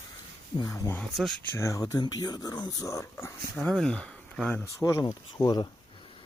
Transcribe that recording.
О, це ще один П'єр де Ронсар. Правильно? Правильно, схоже, ну то схоже.